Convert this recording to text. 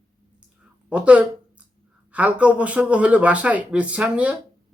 অতএব হালকা উপসর্গ হলে বাসায় বিশ্রাম নিয়ে।